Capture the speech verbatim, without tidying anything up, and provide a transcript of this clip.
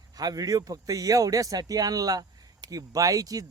हा व्हिडिओ फक्त एवढ्यासाठी आणला की बाईची.